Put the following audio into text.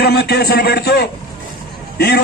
అక్రమ కేసులు పెడుతూ ఈ